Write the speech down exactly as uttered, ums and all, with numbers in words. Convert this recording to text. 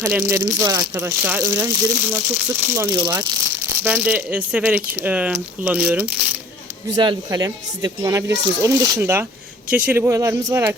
Kalemlerimiz var arkadaşlar. Öğrencilerim bunları çok sık kullanıyorlar. Ben de e, severek e, kullanıyorum. Güzel bir kalem. Siz de kullanabilirsiniz. Onun dışında keçeli boyalarımız var arkadaşlar.